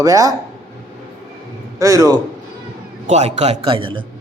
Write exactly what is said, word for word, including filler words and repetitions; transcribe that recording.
बब्या, ए row, काय काय काय झालं?